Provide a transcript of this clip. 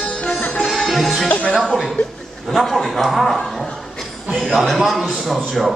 My cvičíme na poli. No na poli, aha. No. Já nemám místnost, jo.